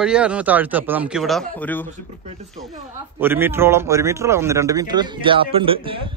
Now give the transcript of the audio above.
വഴിയായിരുന്നു താഴ്ത്ത്. അപ്പൊ നമുക്കിവിടെ ഒരു മീറ്ററോളം, ഒരു metre 1-2 metre gap ഉണ്ട്.